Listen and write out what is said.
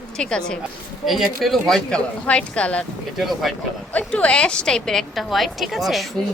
ঠিক আছে। এই একটা হলো white colour. White colour. এটা হলো হোয়াইট কালার। একটু অ্যাশ টাইপের একটা হোয়াইট, ঠিক আছে। সুন্দর।